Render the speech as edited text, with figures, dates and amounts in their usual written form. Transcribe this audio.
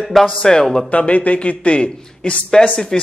Da célula também tem que ter especificidade.